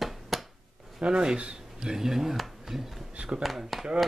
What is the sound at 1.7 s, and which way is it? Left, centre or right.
Speech, centre.